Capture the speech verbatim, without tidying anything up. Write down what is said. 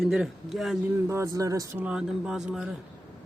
Gündür geldim, bazıları suladım, bazıları.